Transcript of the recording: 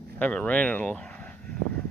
Haven't ran in a